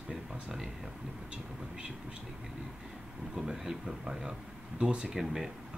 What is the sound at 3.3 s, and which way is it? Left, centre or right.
Speech, centre.